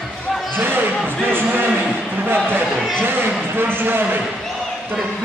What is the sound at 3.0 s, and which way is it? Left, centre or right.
A man's voice, right.